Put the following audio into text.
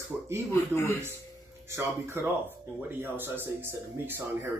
For evildoers shall be cut off. And what did Yahawashi say? He said the meek shall inherit.